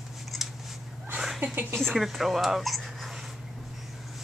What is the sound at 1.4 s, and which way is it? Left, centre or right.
Speech, right.